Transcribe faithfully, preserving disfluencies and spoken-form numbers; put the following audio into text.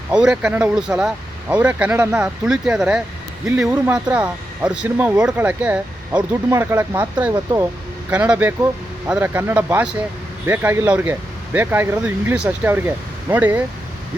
ಅವರೇ ಕನ್ನಡ ಉಳಿಸಲ್ಲ, ಅವರೇ ಕನ್ನಡನ ತುಳಿತಾ ಇದ್ದಾರೆ. ಇಲ್ಲಿ ಇವರು ಮಾತ್ರ ಅವ್ರ ಸಿನಿಮಾ ಓಡ್ಕೊಳ್ಳೋಕ್ಕೆ, ಅವ್ರು ದುಡ್ಡು ಮಾಡ್ಕೊಳ್ಳೋಕೆ ಮಾತ್ರ ಇವತ್ತು ಕನ್ನಡ ಬೇಕು. ಆದರೆ ಕನ್ನಡ ಭಾಷೆ ಬೇಕಾಗಿಲ್ಲ ಅವ್ರಿಗೆ, ಬೇಕಾಗಿರೋದು ಇಂಗ್ಲೀಷ್ ಅಷ್ಟೇ ಅವ್ರಿಗೆ. ನೋಡಿ.